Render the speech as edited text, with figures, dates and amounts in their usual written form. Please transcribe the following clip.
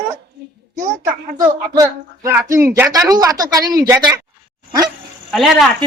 કે તો આપણે રાતે ઊંઘ્યા તા, હું વાતો કરીને ઊંઘ્યા તા, હે? અલ્યા, રાતે.